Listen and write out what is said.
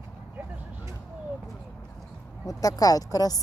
Вот такая вот красота.